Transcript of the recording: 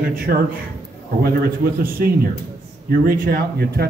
In a church or whether it's with a senior, you reach out and you touch.